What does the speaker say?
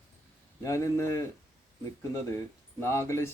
ഞാനിന്ന് നിൽക്കുന്നത്.